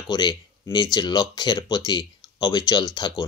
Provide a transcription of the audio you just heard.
করে নিজ লক্ষ্যের প্রতি অবিচল থাকুন।